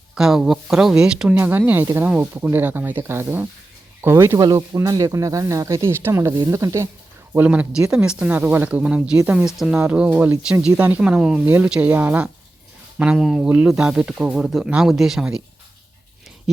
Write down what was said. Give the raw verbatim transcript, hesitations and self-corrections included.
ఒక్కరో waste ఉన్నా కానీ నేనైతే కనుక ఒప్పుకునే రకం అయితే కాదు. కువైట్ వాళ్ళు ఒప్పుకున్నా లేకున్నా కానీ నాకైతే ఇష్టం ఉండదు. ఎందుకంటే వాళ్ళు మనకు జీతం ఇస్తున్నారు, వాళ్ళకు మనం జీతం ఇస్తున్నారు, వాళ్ళు ఇచ్చిన జీతానికి మనం మేలు చేయాలా, మనము ఒళ్ళు దాపెట్టుకోకూడదు, నా ఉద్దేశం అది.